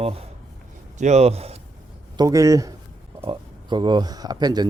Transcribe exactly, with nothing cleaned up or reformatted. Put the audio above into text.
저 독일 어, 그거 아편 전.